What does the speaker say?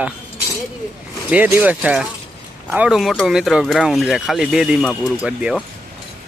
2 દિવસ છે. આવડું મોટું મિત્રો ગ્રાઉન્ડ છે, ખાલી 2 દીમાં પૂરું કરી દે હો.